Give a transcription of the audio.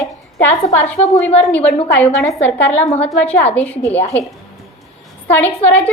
त्याच पार्श्वभूमीवर निवडणूक आयोगानं सरकारला महत्त्वाचे आदेश दिले आहेत. स्थानिक स्वराज्य.